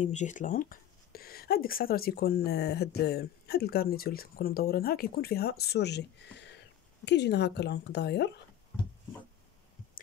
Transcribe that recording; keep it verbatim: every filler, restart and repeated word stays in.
من جهة العنق. هاد ديك الساعة راه تيكون هاد هاد ال garniture اللي تكونوا مدورينها كيكون فيها ال surjet، كيجينا هكا العنق داير.